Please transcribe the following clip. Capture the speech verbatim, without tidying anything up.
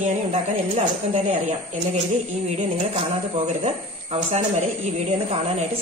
ബിരിയാണി ഉണ്ടാക്കാൻ എല്ലാവർക്കും തന്നെ അറിയാം എന്ന് കരുതി ഈ വീഡിയോ നിങ്ങൾ കാണാതെ പോകരുത്. അവസാനം വരെ ഈ വീഡിയോ ഒന്ന് കാണാനായിട്ട്.